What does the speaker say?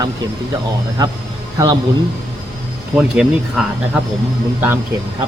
ามเข็มถึงจะออกนะครับ ถ้าเราหมุน ทวนเข็มนี่ขาดนะครับ ผมหมุนตามเข็มครับ